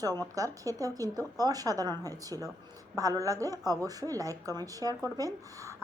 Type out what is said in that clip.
চমৎকার, খেতেও কিন্তু অসাধারণ হয়েছিল। ভালো লাগলে অবশ্যই like, comment, share করবেন।